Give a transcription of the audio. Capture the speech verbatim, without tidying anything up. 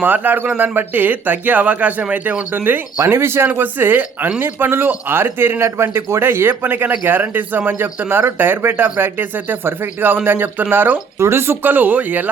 మాట్లాడుకున్న దాన్ని బట్టి తగ్గే అవకాశం అయితే ఉంటుంది. పని విషయానికి వస్తే అన్ని పనులు ఆరితేరినటువంటి కూడా, ఏ పనికైనా గ్యారంటీ ఇస్తామని చెప్తున్నారు. టైర్ బేటా ప్రాక్టీస్ అయితే పర్ఫెక్ట్ గా ఉందని చెప్తున్నారు. తుడి సుక్కలు ఎలా.